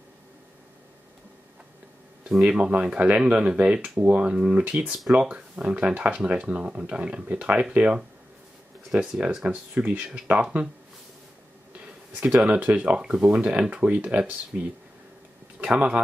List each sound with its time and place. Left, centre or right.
2.3 s speech: centre
2.6 s speech: centre
8.9 s speech: centre
12.1 s speech: right